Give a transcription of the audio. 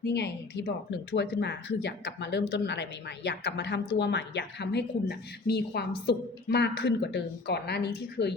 นี่ไงอย่างที่บอกหนึ่งถ้วยขึ้นมา คืออยากกลับมาเริ่มต้นอะไรใหม่ๆ อยากกลับมาทำตัวใหม่ อยากทำให้คุณน่ะมีความสุขมากขึ้นกว่าเดิม ก่อนหน้านี้ที่เคย